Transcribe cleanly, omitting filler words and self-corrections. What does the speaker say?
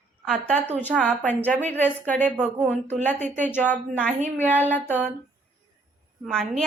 आता तुझ्या पंजाबी ड्रेसकडे बघून तुला तिथे जॉब नाही मिळाला तर? माननी.